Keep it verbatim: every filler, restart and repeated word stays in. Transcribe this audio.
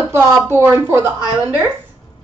Bob Bourne for the Islanders.